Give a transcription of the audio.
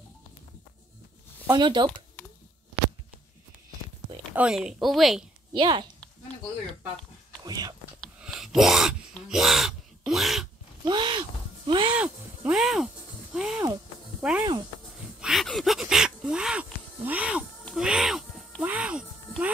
Oh no, dope. Wait, oh no, oh wait, yeah. I'm gonna go with your papa. Wow, wow, wow, wow, wow, wow, wow, wow, wow, wow, wow, wow, wow.